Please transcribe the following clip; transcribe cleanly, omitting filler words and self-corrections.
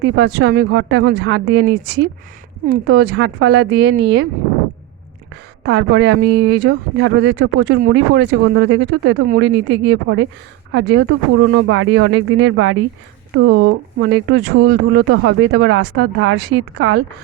দেখতেই পাচ্ছ আমি ঘরটা এখন ঝাঁট দিয়ে নিচ্ছি। তো ঝাঁটপালা দিয়ে নিয়ে তারপরে আমি এই যে ঝাঁট দেখছো প্রচুর মুড়ি পড়েছে বন্ধুরা, দেখেছো তো? তো মুড়ি নিতে গিয়ে পড়ে। আর যেহেতু পুরনো বাড়ি, অনেক দিনের বাড়ি, তো মানে একটু ঝুল ধুলো তো হবেই। তারপর রাস্তার ধার, শীতকাল।